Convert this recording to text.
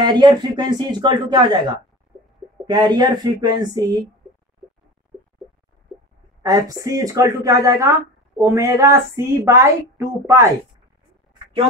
Carrier frequency is equal to क्या हो जाएगा, carrier frequency FC equal to क्या हो जाएगा, omega c by 2 pi। क्यों?